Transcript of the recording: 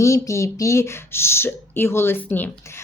Пі, пі, ш і голосні.